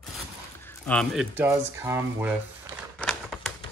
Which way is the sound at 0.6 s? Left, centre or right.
Centre.